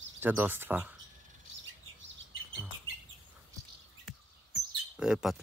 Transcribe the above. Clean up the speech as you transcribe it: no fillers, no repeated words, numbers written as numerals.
Dziadostwa. Wypadł.